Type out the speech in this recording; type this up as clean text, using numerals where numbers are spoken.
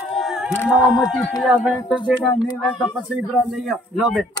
जेमाओ मती, पिया वे तो देना, नहीं वे तो पसे परा लिया। लो बे।